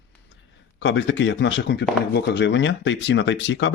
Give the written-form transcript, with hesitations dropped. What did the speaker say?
Кабель такий, як в наших комп'ютерних блоках живлення, Type-C на Type-C кабель.